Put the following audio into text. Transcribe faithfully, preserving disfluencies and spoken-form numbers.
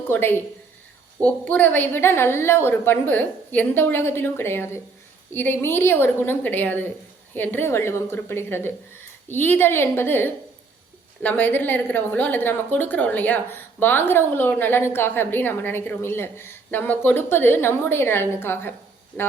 கொடை. ஒப்புரவை விட நல்ல ஒரு பண்பு எந்த உலகத்திலும் கிடையாது. இதை மீறிய ஒரு குணம் கிடையாது என்று வள்ளுவம் குறிப்பிடுகிறது. ஈதல் என்பது நம்ம எதிரில் இருக்கிறவங்களோ அல்லது நம்ம கொடுக்குறோம் இல்லையா, வாங்குறவங்களோட நலனுக்காக அப்படின்னு நம்ம நினைக்கிறோம். இல்லை, நம்ம கொடுப்பது நம்முடைய நலனுக்காக.